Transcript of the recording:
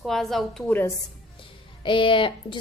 Com as alturas de